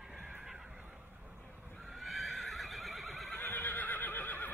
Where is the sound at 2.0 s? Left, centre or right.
Centre.